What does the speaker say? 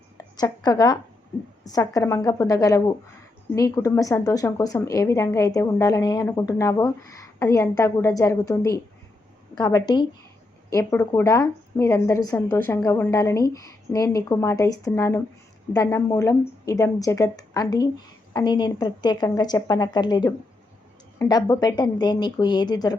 చక్కగా సక్రమంగా పొందగలవు. నీ కుటుంబ సంతోషం కోసం ఏ విధంగా అయితే ఉండాలని అనుకుంటున్నావో అది అంతా కూడా జరుగుతుంది. కాబట్టి ఎప్పుడు కూడా మీరందరూ సంతోషంగా ఉండాలని నేను నీకు మాట ఇస్తున్నాను. ధనం మూలం ఇదం జగత్ అని నేను ప్రత్యేకంగా చెప్పనక్కర్లేదు. డబ్బు పెట్టనిదే నీకు ఏది దొరకదు.